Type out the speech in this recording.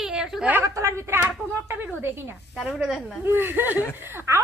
শুধু আগরতলার ভিতরে আর কোনো একটা ভিডিও দেখি না। কারো ভিডিও দেখ না।